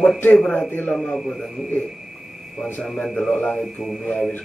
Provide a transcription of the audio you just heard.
Wedi berarti lama apa nggih. Kon sampean delok langit bumi wis.